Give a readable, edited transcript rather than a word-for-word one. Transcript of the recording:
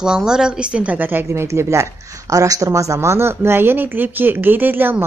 Saxlanılaraq istintaqa təqdim ediliblər. Araşdırma zamanı müəyyən edilib ki, qeyd edilən